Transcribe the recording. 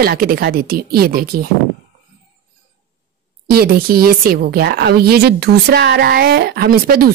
चला के दिखा देती हूँ। ये देखिए, ये सेव हो गया। अब ये जो दूसरा आ रहा है, हम इस पर दूसरा।